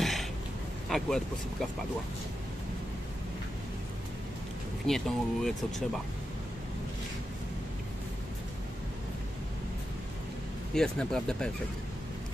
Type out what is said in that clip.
Akurat posypka wpadła. W nie tą rurę, co trzeba. Jest naprawdę perfekt.